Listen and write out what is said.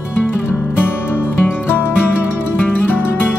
(no speech)